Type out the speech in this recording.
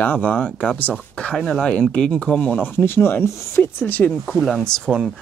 Da war, gab es auch keinerlei Entgegenkommen und auch nicht nur ein Fitzelchen Kulanz von